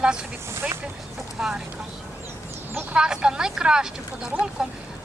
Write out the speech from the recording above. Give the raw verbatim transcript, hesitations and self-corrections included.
Собі купити букварика. Буквар став найкращим подарунком.